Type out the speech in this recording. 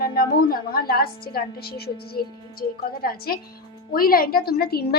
নমো নমঃ লাস্ট যে গানটা শেষ হচ্ছে, যে কথাটা আছে, ওই লাইনটা তোমরা তিনবার।